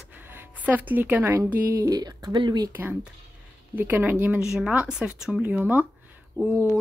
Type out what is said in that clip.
صيفط اللي كانوا عندي قبل ال week-end، اللي كانوا عندي من الجمعة صيفطتهم اليوم.